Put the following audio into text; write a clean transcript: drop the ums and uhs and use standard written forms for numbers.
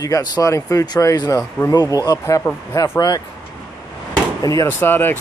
You got sliding food trays and a removable up half rack. And you got a Sidex